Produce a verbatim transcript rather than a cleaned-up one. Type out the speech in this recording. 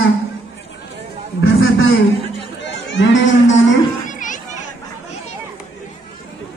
Dress అయి రెడీగా ఉండాలి.